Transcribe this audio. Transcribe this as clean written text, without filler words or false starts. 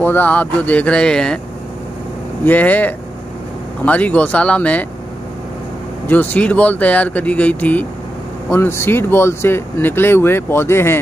पौधा आप जो देख रहे हैं यह हमारी गौशाला में जो सीड बॉल तैयार करी गई थी, उन सीड बॉल से निकले हुए पौधे हैं।